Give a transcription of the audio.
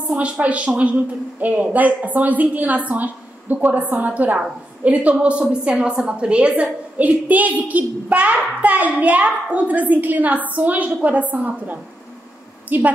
São as paixões, são as inclinações do coração natural. Ele tomou sobre si a nossa natureza, ele teve que batalhar contra as inclinações do coração natural. Que